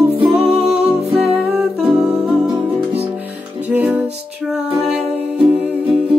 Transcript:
Full feathers, just try.